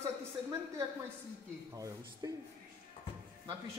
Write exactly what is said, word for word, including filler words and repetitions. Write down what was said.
Se ty segmenty, jak mají svítit. Ale je hustý. Napíše.